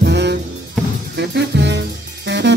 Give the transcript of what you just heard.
(no speech)